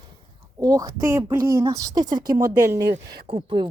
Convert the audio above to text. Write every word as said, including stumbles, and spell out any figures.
Ох ти, блін, а що ти такі модельні купив?